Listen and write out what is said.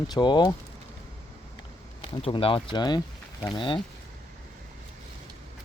한쪽 나왔죠. 그 다음에.